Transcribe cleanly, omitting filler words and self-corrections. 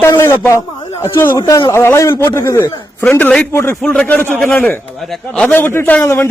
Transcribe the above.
விட்டாங்களே இல்லப்பா, அச்சு அதை விட்டாங்க. அது அலாய்வீல் போட்டிருக்குது, ஃப்ரண்ட் லைட் போட்டிருக்கு, ஃபுல் ரெக்கார்டு வச்சிருக்கேன் நானு. அதை விட்டுட்டாங்க அந்த வண்டி.